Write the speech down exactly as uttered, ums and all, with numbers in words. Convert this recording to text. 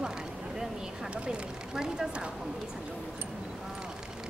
หวานในเรื่องนี้ค่ะ ก็เป็นว่าที่เจ้าสาวของพี่สังลมค่ะก็